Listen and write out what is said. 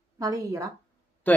哪里了？对。